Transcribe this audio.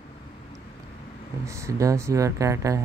Does your character